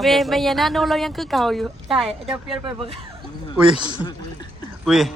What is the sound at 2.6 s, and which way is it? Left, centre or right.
Speech, centre.